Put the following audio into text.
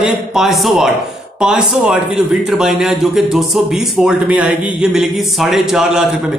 500 वाट, 500 वाट की जो wind turbine है जो कि 220 वोल्ट में आएगी, ये मिलेगी 4.5 लाख रुपए में।